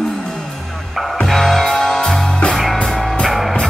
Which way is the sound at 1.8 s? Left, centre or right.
Left.